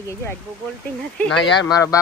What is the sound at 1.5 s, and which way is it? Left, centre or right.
Speech, left.